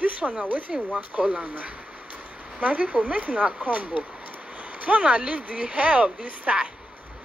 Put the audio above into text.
This one na wetin you wan call am na. My people, make una come o. Make una leave the hair of this style.